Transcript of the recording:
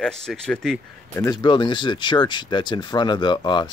S650. And this building, this is a church that's in front of the